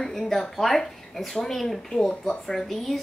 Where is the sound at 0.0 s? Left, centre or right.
Centre.